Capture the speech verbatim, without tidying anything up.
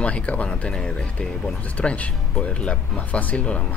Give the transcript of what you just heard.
Mágica van a tener este bonus de Strength, pues la más fácil o la más.